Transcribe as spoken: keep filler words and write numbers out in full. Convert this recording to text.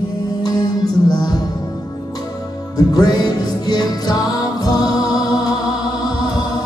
Into life, the greatest gift of all.